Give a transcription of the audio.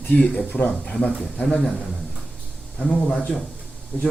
DF랑 닮았대. 닮았냐 안 닮았냐? 닮은 거 맞죠? 그죠?